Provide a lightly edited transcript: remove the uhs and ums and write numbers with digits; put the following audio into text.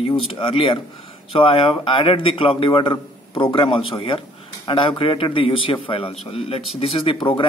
Used earlier. So I have added the clock divider program also here, and I have created the UCF file also. This is the program.